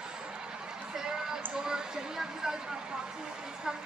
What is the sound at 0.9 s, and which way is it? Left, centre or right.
Run, centre.